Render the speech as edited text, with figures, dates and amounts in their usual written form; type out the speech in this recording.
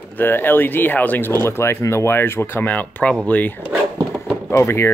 The LED housings will look like, and the wires will come out probably over here.